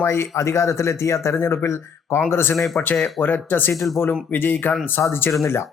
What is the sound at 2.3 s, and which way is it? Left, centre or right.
Speech, left.